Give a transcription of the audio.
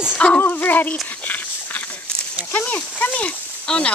Already. Come here, come here. Oh no.